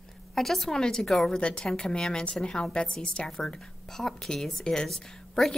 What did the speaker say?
I just wanted to go over the 10 Commandments and how Betsy Stafford Popkes is breaking